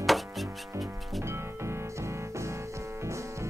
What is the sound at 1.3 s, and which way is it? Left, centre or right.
Music, right.